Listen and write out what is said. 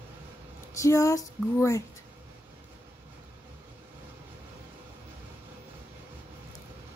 Just great.